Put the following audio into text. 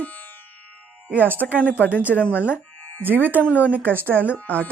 ఈ అష్టకాన్ని పఠించడం వల్ల జీవితంలోని కష్టాలు.